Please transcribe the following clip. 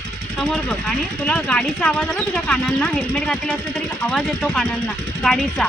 समोर बघ. आणि तुला गाडीचा आवाज आला तुझ्या कानांना? हेल्मेट घातलेलं असलं तरी आवाज येतो कानांना गाडीचा.